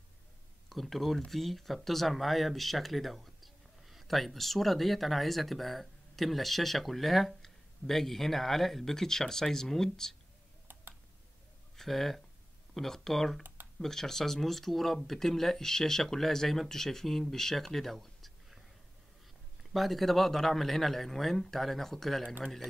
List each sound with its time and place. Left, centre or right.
0.7 s speech: centre
11.7 s speech: centre
19.7 s speech: centre